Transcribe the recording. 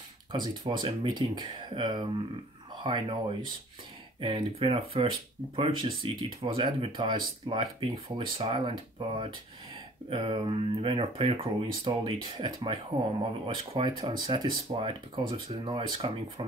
because it was emitting high noise. And when I first purchased it, it was advertised like being fully silent, but when repair crew installed it at my home, I was quite unsatisfied because of the noise coming from